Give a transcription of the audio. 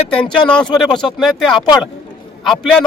त्यांच्या नॉर्म्समध्ये बसत नाही, ते आपण आपल्या.